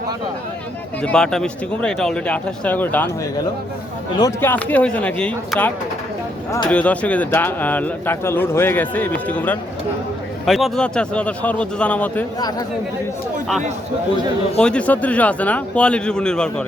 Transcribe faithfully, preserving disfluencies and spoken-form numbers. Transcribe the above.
যে বাটা মিষ্টি কুমড়া, এটা অলরেডি আঠাশ টাকা করে ডান হয়ে গেল। লোড কি আজকে হয়েছে নাকি এই ট্রাক? প্রিয় দর্শক, এই যে ট্রাকটা লোড হয়ে গেছে এই মিষ্টি কুমড়ার। ভাই, কত যাচ্ছে আজকে বাজার সর্বোচ্চ জানা মতে? পঁয়ত্রিশ ছত্রিশও আছে না? কোয়ালিটির উপর নির্ভর করে।